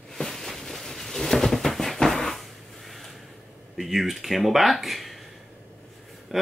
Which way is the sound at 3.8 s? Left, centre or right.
Centre.